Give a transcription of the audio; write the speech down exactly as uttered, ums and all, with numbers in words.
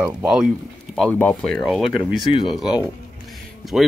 Volley, volleyball player. Oh, look at him. He sees us. Oh, he's waving.